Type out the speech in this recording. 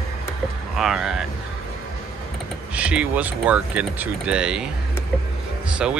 All right. She was working today, so we